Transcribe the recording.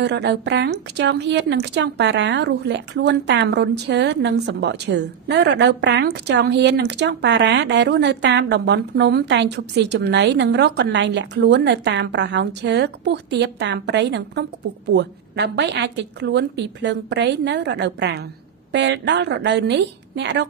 រដូវប្រាំង ខ្យងហៀននិងខ្យងប៉ារ៉ារស់លាក់ខ្លួនតាមរន្ធឈើនិងសម្បកឈើ។ នៅរដូវប្រាំង ខ្យងហៀននិងខ្យងប៉ារ៉ាដែលរស់នៅតាមតំបន់ភ្នំតែងឈប់ស៊ីចំណីនិងរកកន្លែងលាក់ខ្លួននៅតាមប្រហោងឈើខ្ពស់ទាបតាមព្រៃនិងភ្នំខ្ពស់ៗ ដើម្បីអាចគេចខ្លួនពីភ្លើងព្រៃនៅរដូវប្រាំង។ ពេលដល់រដូវនេះ អ្នករក